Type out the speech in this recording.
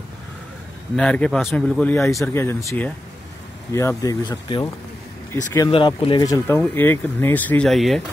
नहर के पास में बिल्कुल ये आइसर की एजेंसी है, ये आप देख भी सकते हो। इसके अंदर आपको लेके चलता हूँ, एक नई सीरीज आई है।